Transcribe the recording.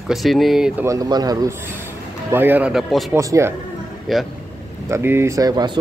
Ke sini teman-teman harus bayar, ada pos-posnya ya. Tadi saya masuk.